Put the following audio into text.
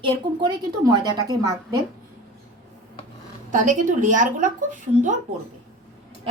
এরকম করে কিন্তু ময়দাটাকে মাখবেন, তাহলে কিন্তু লেয়ারগুলো খুব সুন্দর পড়বে।